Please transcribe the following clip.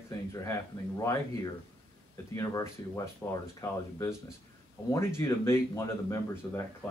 Things are happening right here at the University of West Florida's College of Business. I wanted you to meet one of the members of that class.